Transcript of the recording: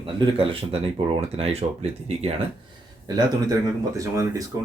നല്ലൊരു കളക്ഷൻ തന്നെ ഇപ്പോൾ ഓണത്തിനായി ഷോപ്പിലെത്തിയിരിക്കുകയാണ്. എല്ലാ തുണിത്തരങ്ങൾക്കും 10% ഡിസ്കൗണ്ട്.